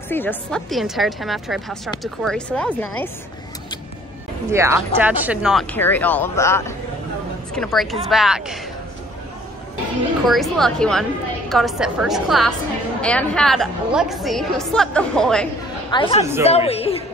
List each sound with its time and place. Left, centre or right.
0.1 s a woman's voice: centre
4.5 s a woman's voice: centre
10.2 s a woman's voice: centre
15.9 s a woman's voice: centre